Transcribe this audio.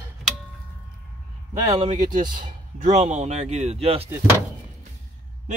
Now let me get this drum on there and get it adjusted.